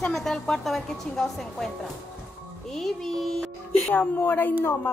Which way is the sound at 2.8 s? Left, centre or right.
Centre.